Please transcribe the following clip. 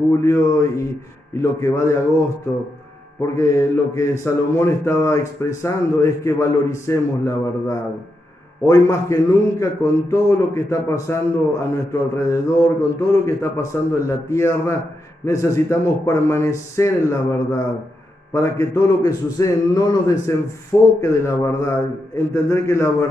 Julio y lo que va de agosto, porque lo que Salomón estaba expresando es que valoricemos la verdad. Hoy más que nunca, con todo lo que está pasando a nuestro alrededor, con todo lo que está pasando en la tierra, necesitamos permanecer en la verdad, para que todo lo que sucede no nos desenfoque de la verdad. Entender que la verdad